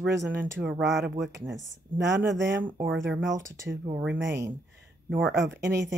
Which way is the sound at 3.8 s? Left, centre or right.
Centre.